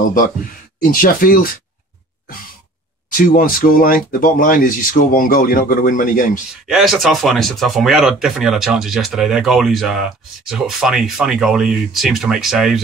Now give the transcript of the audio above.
But in Sheffield, 2-1 scoreline. The bottom line is you score one goal, you're not going to win many games. Yeah, it's a tough one. It's a tough one. We definitely had our chances yesterday. Their goalie's a sort of funny, funny goalie who seems to make saves.